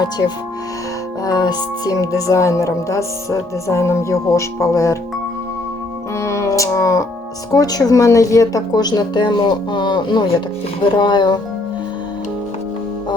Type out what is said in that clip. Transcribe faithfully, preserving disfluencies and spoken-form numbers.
З цим дизайнером, да, з дизайном його шпалер. Скотч в мене є також на тему, ну, я так підбираю.